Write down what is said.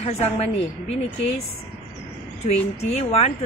Butharjakmani bini case 21 to.